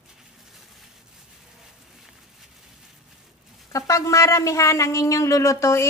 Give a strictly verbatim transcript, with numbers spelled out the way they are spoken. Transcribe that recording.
Kapag maramihan ang inyong lulutuin,